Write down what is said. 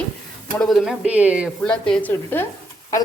முழுவதுமே அப்படியே ஃபுல்லாக தேய்ச்சி விட்டுட்டு.